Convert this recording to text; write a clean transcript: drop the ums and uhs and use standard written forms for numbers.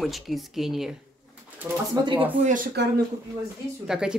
Из Кении. Просто а смотри, класс. Какую я шикарную купила здесь уже. Так, а теперь.